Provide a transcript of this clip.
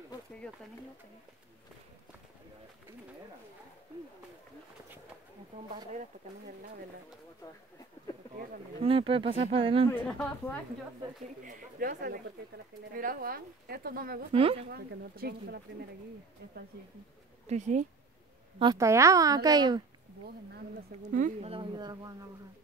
Porque yo tenis no tengo. No son barreras porque no se lave la tierra. No se puede pasar para adelante. Mira, Juan, Jocelyn. Mira, Juan, esto no me gusta, dice Juan. Porque nosotros vamos con la primera guía. Está chiqui. Sí, sí. Hasta allá van aquellos. Vos, enano. No le vas a ayudar a Juan a bajar.